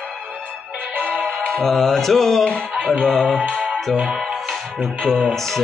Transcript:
Bateau, le bateau, le corps.